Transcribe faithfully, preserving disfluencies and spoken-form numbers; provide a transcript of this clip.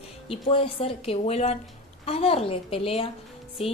y puede ser que vuelvan a darle pelea, ¿sí?